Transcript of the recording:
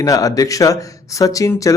ಅಧ್ಯಕ್ಷ ಸಚಿನ್.